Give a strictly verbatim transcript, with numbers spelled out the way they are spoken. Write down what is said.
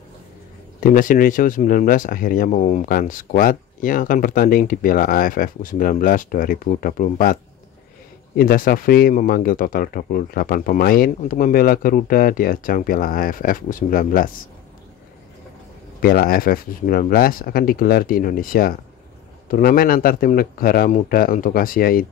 Timnas Indonesia U sembilan belas akhirnya mengumumkan skuad yang akan bertanding di Piala A F F U sembilan belas dua ribu dua puluh empat. Indra Sjafri memanggil total dua puluh delapan pemain untuk membela Garuda di ajang Piala A F F U sembilan belas. Piala A F F U sembilan belas akan digelar di Indonesia. Turnamen antar tim negara muda untuk Asia.